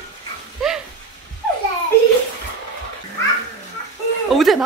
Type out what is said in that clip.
우재.